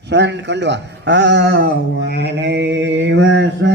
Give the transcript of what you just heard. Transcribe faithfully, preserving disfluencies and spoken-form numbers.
கொண்டு வா.